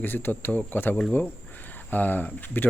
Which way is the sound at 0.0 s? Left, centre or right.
Left.